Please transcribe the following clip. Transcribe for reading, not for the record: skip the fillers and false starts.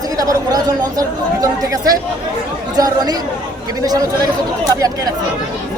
তারপর ওরা যখন লঞ্চের ভিতরে উঠে গেছে, পূজা আর রনি কেবিনের সামনে চলে গেছে, তো চাবি আটকে রাখছে।